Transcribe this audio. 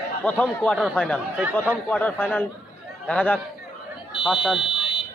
প্রথম quarter final, সেই প্রথম কোয়ার্টার ফাইনাল দেখা যাক। First chance.